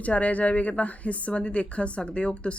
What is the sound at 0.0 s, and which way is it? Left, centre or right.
Speech, left.